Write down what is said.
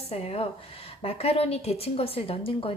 마카로니 데친 것을 넣는 건.